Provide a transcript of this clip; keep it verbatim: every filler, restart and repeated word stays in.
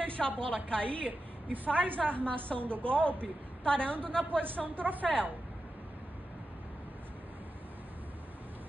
Deixa a bola cair e faz a armação do golpe parando na posição troféu.